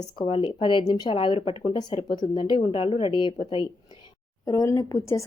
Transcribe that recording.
చేసుకోవాలి. 15 నిమిషాలు ఆవిరి పట్టుకుంటే సరిపోతుందండి. ఉండ్రాళ్ళు రెడీ అయిపోతాయి. రోల్ని పూజ.